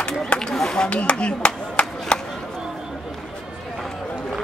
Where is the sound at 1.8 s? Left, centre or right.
Centre.